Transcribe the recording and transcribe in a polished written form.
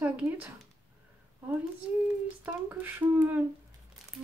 Geht. Oh, wie süß. Dankeschön.